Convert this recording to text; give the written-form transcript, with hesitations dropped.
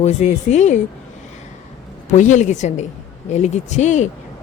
పోసేసి పొయ్యి వెలిగించండి. వెలిగించి.